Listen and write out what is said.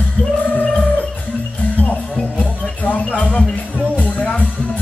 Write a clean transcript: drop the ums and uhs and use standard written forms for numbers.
โอ้โหเพชรร้องเราก็มีคู่นะครับ